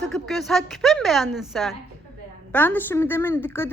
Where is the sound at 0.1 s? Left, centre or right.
Centre.